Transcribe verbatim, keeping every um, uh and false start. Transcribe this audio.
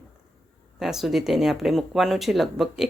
ત્યાં સુધી તેને આપણે મૂકવાનું છે. લગભગ એક.